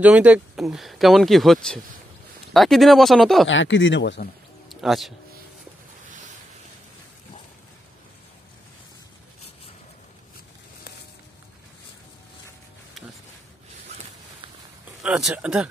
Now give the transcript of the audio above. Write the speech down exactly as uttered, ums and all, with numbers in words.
জমিতে কেমন কি হচ্ছে? একই দিনে বসানো তো? একই দিনে বসানো। আচ্ছা। আচ্ছা।